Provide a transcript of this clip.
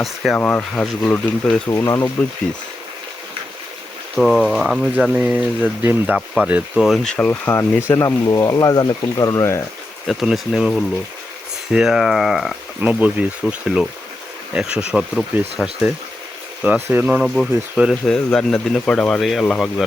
আজকে আমার হাঁসগুলো ডিম পেরেছে 89 পিস। তো আমি জানি যে ডিম দাপ পারে, তো ইনশাল্লাহ নিচে নামলো, আল্লাহ জানে কোন কারণে এত নিচে নেমে পড়লো। 96 পিস উঠছিল, 117 পিস আসছে। তো আজকে 89 পিস পেরেছে, জানি না দিনে কয়টা পারে, আল্লাহ পাক জানে।